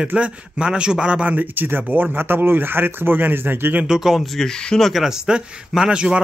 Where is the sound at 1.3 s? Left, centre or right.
Right.